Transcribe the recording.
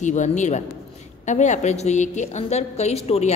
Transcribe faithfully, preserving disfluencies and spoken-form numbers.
જીવન નિર્વાહ. હવે આપણે જોઈએ કે અંદર કઈ સ્ટોરી.